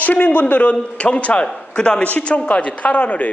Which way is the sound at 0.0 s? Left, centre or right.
Left.